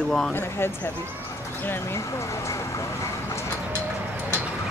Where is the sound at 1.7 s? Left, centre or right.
Left.